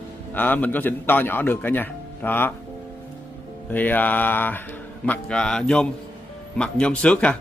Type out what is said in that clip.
Mình có chỉnh to nhỏ được cả nhà. Đó. Thì mặt nhôm xước ha.